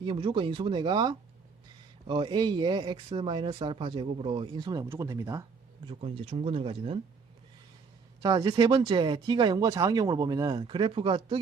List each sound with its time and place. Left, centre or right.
0.0 s speech: right
8.2 s speech: centre